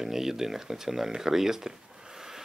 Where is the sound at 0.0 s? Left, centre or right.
Centre.